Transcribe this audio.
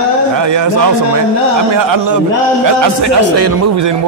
Yeah, that's awesome, man. I mean, I love it. I say in the movies anymore.